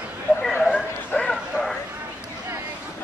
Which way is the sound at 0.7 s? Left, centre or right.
Centre.